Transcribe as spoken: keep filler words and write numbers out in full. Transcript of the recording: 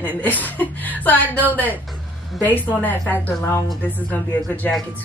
In this. So I know that based on that fact alone, this is gonna be a good jacket.